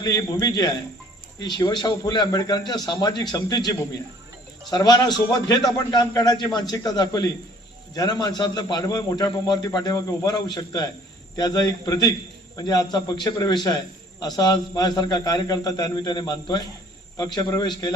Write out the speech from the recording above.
ही भूमी जी आहे ही शिवशाहू फुले आंबेडकरांच्या सामाजिक समतेची भूमी आहे. सर्वांना सोबत घेत आपण काम करण्याची मानसिकता दाखवली. जनमानसातलं पाठबळ मोठ्या प्रमाणावरती पाठीमागे उभं राहू शकत आहे, त्याचं एक प्रतीक म्हणजे आजचा पक्षप्रवेश आहे, असा आज माझ्यासारखा कार्यकर्ता त्यानिमित्ताने मानतोय. पक्षप्रवेश केला.